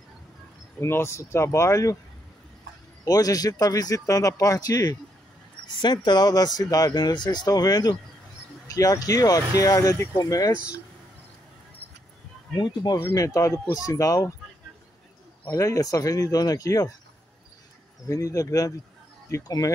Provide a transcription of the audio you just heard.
O nosso trabalho. Hoje a gente está visitando a parte central da cidade, né? Vocês estão vendo que aqui, ó, aqui é a área de comércio, muito movimentado por sinal. Olha aí essa avenidona aqui, ó, avenida grande de comércio.